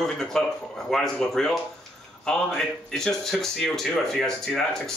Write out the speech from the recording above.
Moving the clip, why does it look real? It just took CO2, if you guys can see that, it took